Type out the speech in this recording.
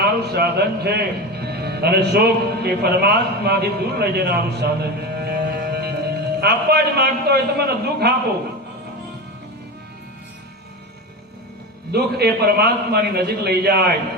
સાધન છે અને સુખ એ પરમાત્માથી દૂર લઈ જનારું સાધન છે. આપવા જ માંગતો હોય તો મને દુઃખ આપો. દુઃખ એ પરમાત્માની નજીક લઈ જાય.